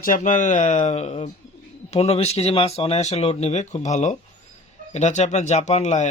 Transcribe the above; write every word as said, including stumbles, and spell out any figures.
হচ্ছে আপনার পনেরো বিশ কেজি মাছ অনায়াসে লোড নেবে, খুব ভালো। এটা হচ্ছে আপনার জাপান।